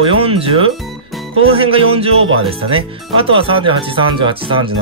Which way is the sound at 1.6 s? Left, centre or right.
Centre.